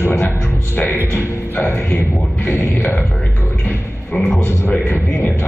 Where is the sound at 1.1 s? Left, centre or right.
Left.